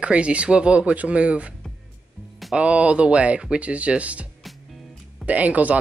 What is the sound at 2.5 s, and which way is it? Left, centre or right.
Speech, right.